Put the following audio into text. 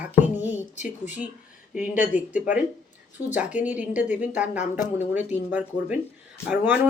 যাকে নিয়ে ইচ্ছে খুশি ঋণটা দেখতে পারেন। শুধু যাকে নিয়ে ঋণটা দেবেন তার নামটা মনে মনে তিনবার করবেন। আর 1।